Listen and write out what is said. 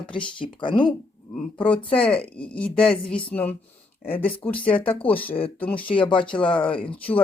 Прищіпка. Ну, про це йде, звісно, дискусія також, тому що я бачила, чула.